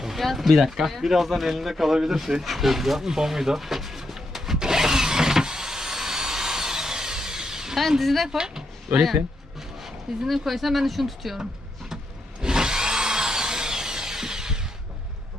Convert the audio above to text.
Biraz Bir dakika. Birazdan elinde kalabilir şey. Tezgah. Son vida. Sen dizine koy. Aynen. Öyle yapayım. Dizine koysan ben de şunu tutuyorum.